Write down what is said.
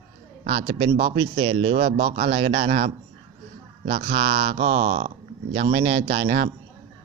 อาจจะเป็นบล็อกพิเศษหรือว่าบล็อกอะไรก็ได้นะครับ ราคาก็ยังไม่แน่ใจนะครับ